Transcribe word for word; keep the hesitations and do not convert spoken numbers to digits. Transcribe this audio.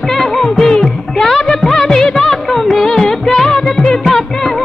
होंगी, प्यार भरी रातों में प्यार की बातें।